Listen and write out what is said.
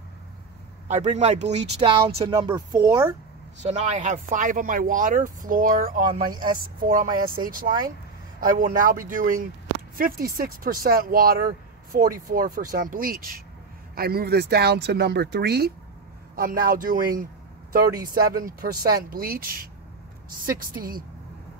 I bring my bleach down to number 4. So now I have 5 on my water, 4 on my SH line. I will now be doing 56% water, 44% bleach. I move this down to number 3. I'm now doing 37% bleach, 60.